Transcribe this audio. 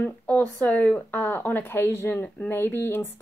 Also, on occasion, maybe